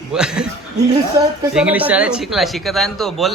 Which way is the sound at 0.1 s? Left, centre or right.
Centre.